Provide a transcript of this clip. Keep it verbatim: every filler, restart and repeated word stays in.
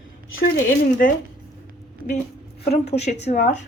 Şöyle elimde bir fırın poşeti var.